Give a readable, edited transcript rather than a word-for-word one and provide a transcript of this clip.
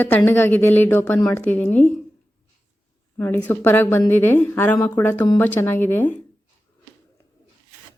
ತಣ್ಣಗಾಗಿದೆ, lid open ಮಾಡ್ತಿದ್ದೀನಿ. ನೋಡಿ, ಸೂಪರಾಗಿ ಬಂದಿದೆ. ಆರಾಮ ಕೂಡ ತುಂಬ ಚೆನ್ನಾಗಿದೆ.